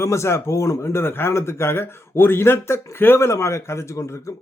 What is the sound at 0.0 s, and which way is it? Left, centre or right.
Speech, left.